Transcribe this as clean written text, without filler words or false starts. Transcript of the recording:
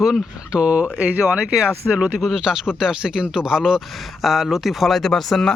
তো এই যে অনেকেই আসছে লতি কচু চাষ করতে আসছে, কিন্তু ভালো লতি ফলাইতে পারছেন না।